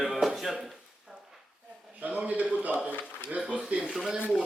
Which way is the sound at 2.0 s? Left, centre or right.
Right.